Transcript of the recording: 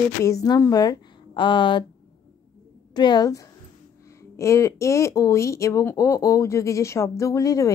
Page number 12 এর এ ওই এবং ও ঔ যোগে যে শব্দগুলি রয়েছে।